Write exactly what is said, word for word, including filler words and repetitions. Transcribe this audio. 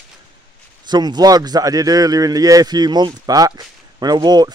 Some vlogs that I did earlier in the year, a few months back, when I walked.